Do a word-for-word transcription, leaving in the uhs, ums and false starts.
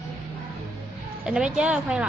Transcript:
Để bé chế khoan.